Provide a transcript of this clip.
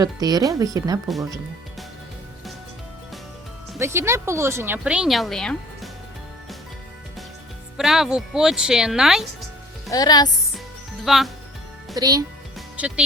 4. Вихідне положення. Вихідне положення прийняли. Вправу починай. Раз, два, три, чотири.